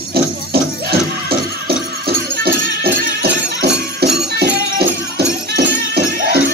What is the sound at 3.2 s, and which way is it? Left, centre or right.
Music, right.